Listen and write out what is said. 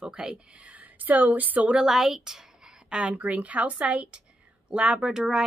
Okay, so sodalite and green calcite, labradorite.